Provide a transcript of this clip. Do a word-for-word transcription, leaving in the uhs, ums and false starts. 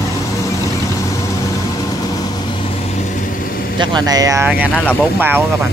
Chắc là này nghe nói là bốn bao các bạn.